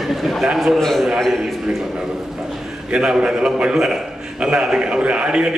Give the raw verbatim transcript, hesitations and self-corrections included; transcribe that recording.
டான்ஸோட audio release பண்ணிக்கலாம். ஏன்னா அவர் அதெல்லாம் பண்ணுவார். நல்லா அதுக்கு அவர் ஆடியோ.